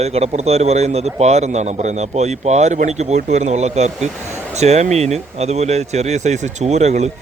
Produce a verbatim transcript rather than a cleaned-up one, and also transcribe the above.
കടപ്പുറത്തുകാർ പറയുന്നത് പാരെന്നാണ് പറയുന്നത്. അപ്പോൾ ഈ പാര് പണിക്ക് പോയിട്ട് വരുന്ന വള്ളക്കാർക്ക് ചേമീൻ, അതുപോലെ ചെറിയ സൈസ് ചൂരകൾ.